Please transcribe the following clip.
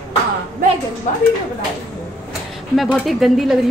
हाँ, मैं गरिमा वीडियो बना रही हूँ। मैं बहुत ही गंदी लग रही हूँ।